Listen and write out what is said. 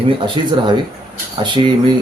नेहमी अशीच राहावी अशी मी.